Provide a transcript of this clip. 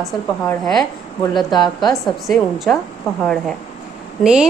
पहाड़ है वो लद्दाख का सबसे ऊंचा पहाड़ है। नेम।